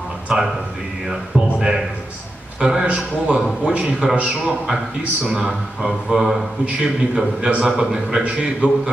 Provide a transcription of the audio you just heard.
Type of the pulse diagnosis. Вторая школа очень хорошо описана в учебниках для западных врачей доктора.